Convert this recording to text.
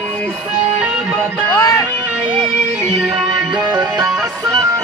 से बताई लागता।